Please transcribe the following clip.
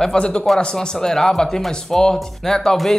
Vai fazer teu coração acelerar, bater mais forte, né? Talvez